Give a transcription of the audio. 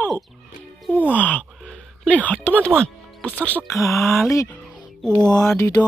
Wow, lihat teman-teman, besar sekali. Wadidaw.